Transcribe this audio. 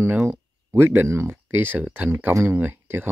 Nó quyết định một cái sự thành công nha mọi người, chứ không.